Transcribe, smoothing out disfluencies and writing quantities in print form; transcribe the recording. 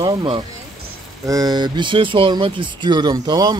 Tamam mı? Bir şey sormak istiyorum, tamam mı?